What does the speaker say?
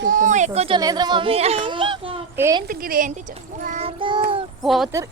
ఎక్కువ చూడలేదు మమ్మీ. ఏంటి ఇది? ఏంటి? వాటర్.